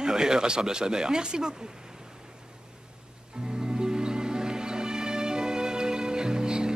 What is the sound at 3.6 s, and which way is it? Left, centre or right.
Music, right.